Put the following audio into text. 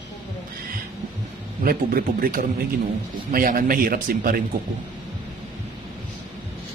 Walay pobre-pobre karon ay Ginoo ko. Mayaman mahirap simpa rin ko.